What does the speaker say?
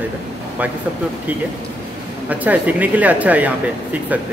बाकी सब तो ठीक है, अच्छा है, सीखने के लिए अच्छा है, यहाँ पे सीख सकते हैं।